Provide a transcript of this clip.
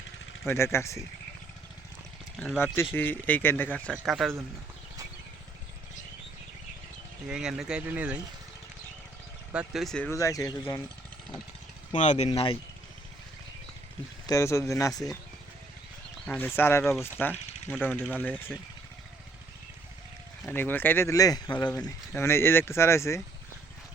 ওইটা কাটছি। আমি ভাবতেছি এই ক্যানটা কাটার জন্য এই ক্যানটা কেটে নিয়ে যাই। বাড়তে হয়েছে, রোজা এসে গেছে, যখন 15 দিন নাই, 13-14 দিন আছে। আর চারার অবস্থা মোটামুটি ভালোই আছে। আর এগুলো কেটে দিলে ভালো হবে না। মানে এই যে একটা চারা হয়েছে।